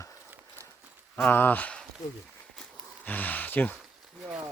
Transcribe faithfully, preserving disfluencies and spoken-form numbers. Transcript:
아, 여기. 아, 지금.